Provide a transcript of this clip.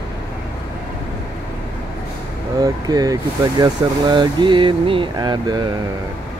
Oke, kita geser lagi. Ini ada.